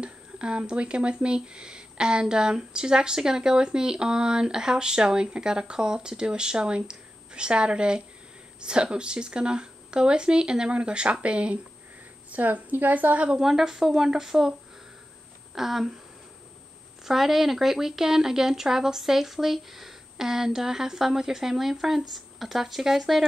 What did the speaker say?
The weekend with me. And she's actually going to go with me on a house showing. I got a call to do a showing for Saturday. So she's going to go with me, and then we're going to go shopping. So you guys all have a wonderful, wonderful Friday and a great weekend. Again, travel safely and have fun with your family and friends. I'll talk to you guys later.